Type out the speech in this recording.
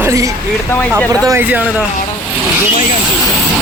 അപ്പുറത്തെ മൈജിയാണിതാ.